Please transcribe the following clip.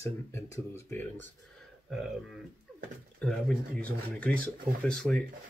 Into those bearings. And I wouldn't use ordinary grease, obviously.